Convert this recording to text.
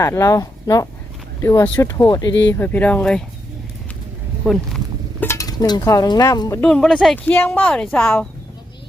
าดเราเนาะ ดูว่าชุดโหดดีๆเฮ้ยพี่น้องเลย คุณ หนึ่งข้าวหนึ่งน้ำดุนบ่ได้ใส่เคียงบ่นี่สาว